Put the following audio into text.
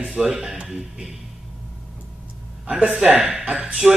Is why I am weeping. Understand, actually.